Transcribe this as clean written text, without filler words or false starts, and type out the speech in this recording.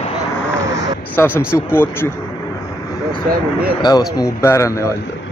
Sav sam se ukočio. Evo smo u Berane, valjda.